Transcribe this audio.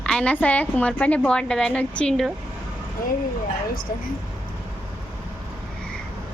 అయినా సరే కుమార్ పని బాగుంటుంది అని వచ్చిండు. ఏది వేస్ట్.